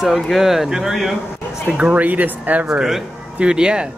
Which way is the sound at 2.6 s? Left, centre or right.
Centre.